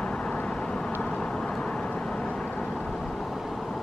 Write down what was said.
(no speech)